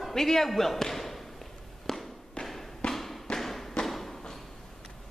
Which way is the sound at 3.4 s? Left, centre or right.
Centre.